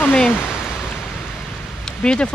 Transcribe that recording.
Kami. Beautiful.